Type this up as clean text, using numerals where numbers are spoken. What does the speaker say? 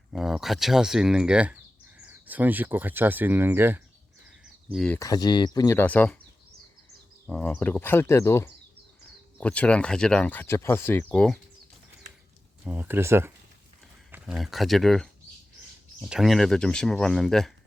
같이 할 수 있는 게, 손쉽고 같이 할 수 있는 게 이 가지뿐이라서, 그리고 팔 때도 고추랑 가지랑 같이 팔 수 있고, 그래서 가지를 작년에도 좀 심어 봤는데.